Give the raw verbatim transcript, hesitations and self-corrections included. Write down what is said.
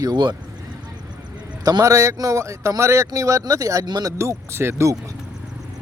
ગયો વર. તમારે એકનો, તમારે એકની વાત નથી, આજ મને દુઃખ છે, દુઃખ.